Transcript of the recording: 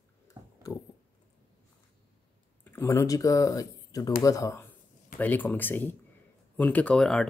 तो मनोज जी का जो डोगा था पहली कॉमिक से ही, उनके कवर आर्ट।